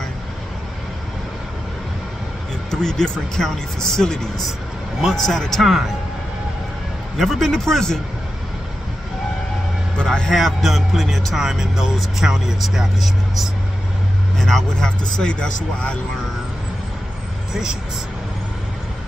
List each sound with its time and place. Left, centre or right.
2.7 s speech: centre
7.2 s speech: centre
10.0 s speech: centre
10.3 s speech: centre
14.4 s speech: centre
14.9 s speech: centre
17.5 s speech: centre